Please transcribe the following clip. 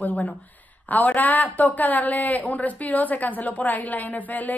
Pues bueno, ahora toca darle un respiro, se canceló por ahí la NFL.